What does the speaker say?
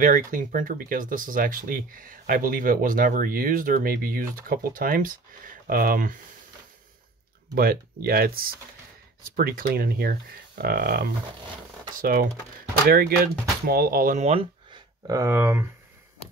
Very clean printer, because this is actually, I believe it was never used, or maybe used a couple times. But yeah, it's pretty clean in here. So a very good small all-in-one.